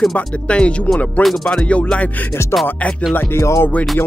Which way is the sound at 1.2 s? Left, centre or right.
Centre.